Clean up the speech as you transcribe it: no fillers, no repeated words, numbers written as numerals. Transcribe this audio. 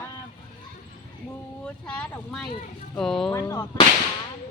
บูชาดอกไม้ โอ้ วันออกพรรษา